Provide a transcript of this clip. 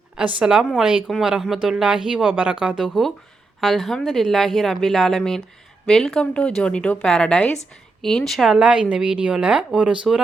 அஸ்ஸலாமு அலைக்கும் வரஹ்மத்துல்லாஹி வபரகாத்துஹு. அல்ஹம்துலில்லாஹி ரபில் ஆலமீன். Welcome to journey to paradise. இன்ஷால்லா இந்த வீடியோவில் ஒரு சூரா.